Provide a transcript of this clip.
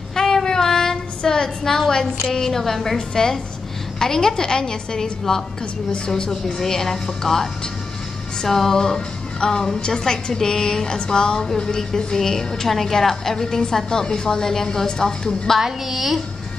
Hi everyone! So it's now Wednesday, November 5th. I didn't get to end yesterday's vlog because we were so busy and I forgot. So just like today as well, we're really busy. We're trying to get up everything settled before Lillian goes off to Bali.